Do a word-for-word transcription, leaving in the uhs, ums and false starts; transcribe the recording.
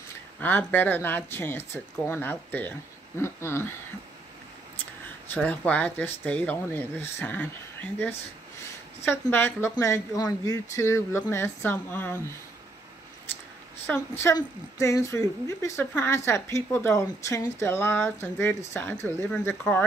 I better not chance it going out there. Mm-mm. So that's why I just stayed on it this time. And just sitting back, looking at on YouTube, looking at some, um, some, some things. We, you'd be surprised that people don't change their lives and they decide to live in the car.